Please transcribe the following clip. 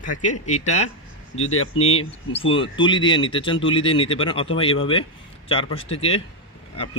থাকে। এটা যদি আপনি তুলি দিয়ে নিতে চান তুলি দিয়ে নিতে পারেন, অথবা এভাবে চারপাশ থেকে আপনি।